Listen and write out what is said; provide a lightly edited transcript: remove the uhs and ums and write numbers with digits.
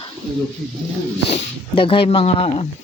Oder Figuren. Daghay mga.